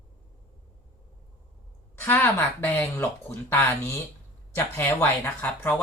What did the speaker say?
ถ้าหมากแดงหลบขุนตานี้จะแพ้ไวนะครับเพราะ